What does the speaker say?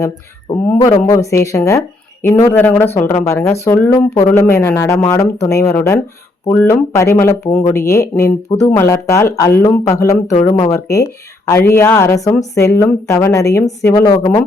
ரொம்ப ரொம்ப விசேஷங்க. இன்னொரு தரம் கூட சொல்கிறேன் பாருங்க. சொல்லும் பொருளும் என நடமாடும் துணைவருடன் புல்லும் பரிமள பூங்கொடியே நின் புது மலர்த்தால் அல்லும் பகலும் தொழுமவர்க்கே அழியா அரசும் செல்லும் தவநறியும் சிவலோகமும்.